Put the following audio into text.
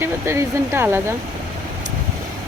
এবার তার রিজনটা আলাদা।